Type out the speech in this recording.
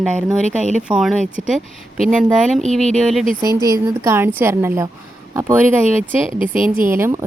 ഉണ്ടായിരുന്നു. ഒരു കയ്യിൽ ഫോൺ വെച്ചിട്ട് പിന്നെ എന്തായാലും ഈ വീഡിയോയിൽ ഡിസൈൻ ചെയ്യുന്നത് കാണിച്ചു തരണമല്ലോ. അപ്പോൾ ഒരു കൈ വെച്ച് ഡിസൈൻ ചെയ്യലും.